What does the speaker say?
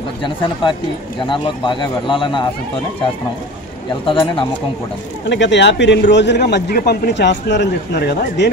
Janasena party జనాల్లోకి బాగా వెళ్ళాలన్న ఆశతోనే చేస్తున్నాము, వెళ్తుందని నమ్మకం కూడా. అంటే గత 52 రోజులుగా మజ్జిగ పంపిణీ చేస్తున్నారని చెప్తున్నారు కదా, దేని?